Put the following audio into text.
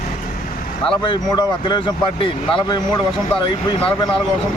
43వ Telugu Desam party 43 వసంతాలు అయిపోయి 44 వసంతాలు.